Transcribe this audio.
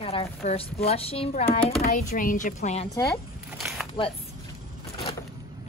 Got our first Blushing Bride hydrangea planted. Let's